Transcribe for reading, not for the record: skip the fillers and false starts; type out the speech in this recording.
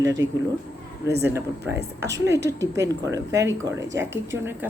জুয়েলারিগুলোর reasonable price. আসলে এটা depend করে, ভ্যারি করে যে এক একজনের কাছে।